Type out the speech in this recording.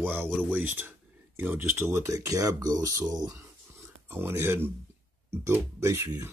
Wow, what a waste, you know, just to let that cab go. So I went ahead and built, basically.